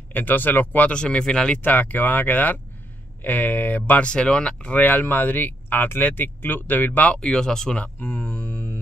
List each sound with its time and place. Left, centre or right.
0.1 s speech: left
0.9 s speech: centre
1.6 s speech: left
4.0 s speech: centre
4.7 s speech: left
7.1 s speech: centre
8.5 s music: left